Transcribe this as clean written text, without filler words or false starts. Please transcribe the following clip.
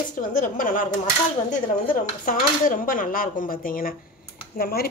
Taste வந்து ரொம்ப நல்லாயிருக்கும். மசால் வந்து இதில் வந்து ரொம்ப சாந்து ரொம்ப நல்லாயிருக்கும். பார்த்தீங்கன்னா இந்த மாதிரி.